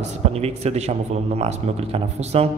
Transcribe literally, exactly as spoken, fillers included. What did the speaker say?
Vocês podem ver que se eu deixar meu volume no máximo e eu clicar na função,